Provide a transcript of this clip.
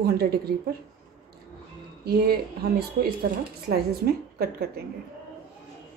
200 degree पर। ये हम इसको इस तरह स्लाइसेस में कट कर देंगे।